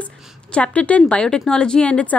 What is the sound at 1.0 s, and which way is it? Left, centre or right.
Speech, left.